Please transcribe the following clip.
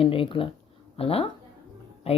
రేకుల అలా.